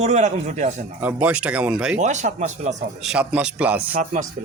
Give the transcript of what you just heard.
গরু এরকম ঝুটি আসে না। বয়সটা কেমন ভাই? বয়স 7 মাস প্লাস হবে। 7 মাস প্লাস। 7 মাস।